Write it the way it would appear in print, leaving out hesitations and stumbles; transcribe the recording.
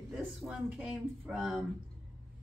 This one came from